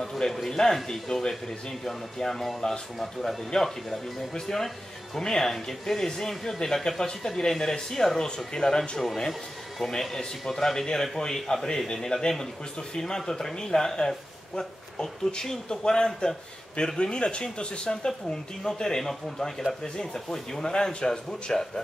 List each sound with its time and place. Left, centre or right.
0.0 s a sound: centre
0.3 s speech: centre
9.8 s speech: centre
18.0 s speech: centre